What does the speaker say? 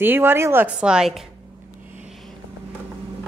See what he looks like.